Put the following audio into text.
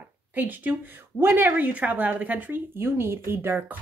Page 2, whenever you travel out of the country, you need a